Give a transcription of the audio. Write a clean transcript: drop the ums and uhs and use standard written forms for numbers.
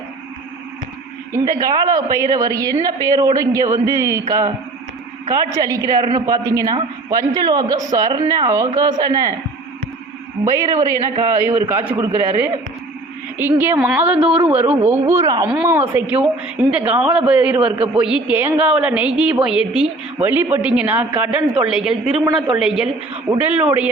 இந்த கால பைரவர் என்ன பேரோடு இங்கே வந்து காட்சி அளிக்கிறாருன்னு பார்த்தீங்கன்னா, பஞ்சலோக சர்ண ஆகாசன பைரவர் என இவர் காட்சி கொடுக்குறாரு. இங்கே மாதந்தோறும் வரும் ஒவ்வொரு அமாவாசைக்கும் இந்த கால பைரவருக்கு போய் தேங்காவில் நெய் தீபம் ஏற்றி வழிபட்டிங்கன்னா கடன் தொல்லைகள், திருமண தொல்லைகள், உடலுடைய.